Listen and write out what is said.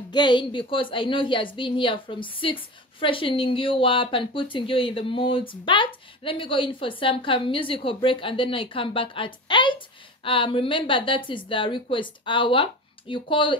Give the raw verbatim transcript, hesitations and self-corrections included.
Again, because I know he has been here from six, freshening you up and putting you in the moods. But let me go in for some kind of musical break and then I come back at eight. Um, remember, that is the request hour. You call.